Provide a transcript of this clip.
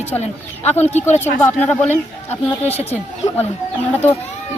চলেন। এখন কি করে চলবো আপনারা বলেন, আপনারা তো এসেছেন, বলেন আপনারা তো।